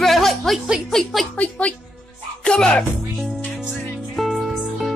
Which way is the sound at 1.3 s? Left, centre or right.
Left.